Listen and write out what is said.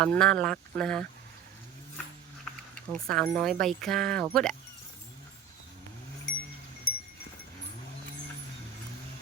ความน่ารักนะคะ ของสาวน้อยใบข้าวพูดอะ